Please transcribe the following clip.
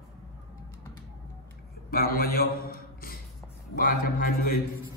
Bằng bao nhiêu? 320.